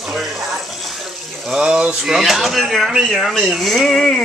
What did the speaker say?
Oh, scrumptious. Yummy, yummy, yummy.